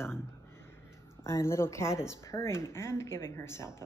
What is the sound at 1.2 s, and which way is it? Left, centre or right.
Speech, centre.